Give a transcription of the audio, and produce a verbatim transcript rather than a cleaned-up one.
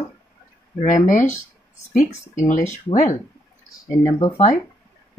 Ramesh speaks English well. And number five.